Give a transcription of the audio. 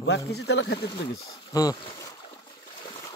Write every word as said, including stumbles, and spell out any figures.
बाकीचे त्याला खात्यात लगेच. हं.